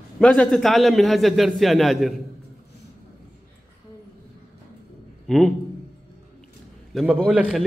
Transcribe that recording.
ماذا تتعلم من هذا الدرس يا نادر؟ لما بقول لك خليك.